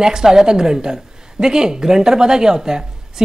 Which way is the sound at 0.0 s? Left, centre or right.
Centre.